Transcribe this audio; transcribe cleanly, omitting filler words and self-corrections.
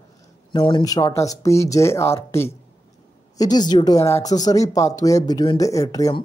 known in short as PJRT. It is due to an accessory pathway between the atrium